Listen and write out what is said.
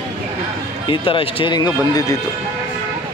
ಈ ಥರ ಸ್ಟೇರಿಂಗು ಬಂದಿದ್ದಿತ್ತು.